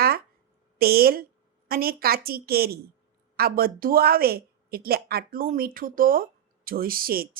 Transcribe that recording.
તેલ અને કાચી કેરી, આ બધું આવે એટલે આટલું મીઠું તો જોઈશે જ.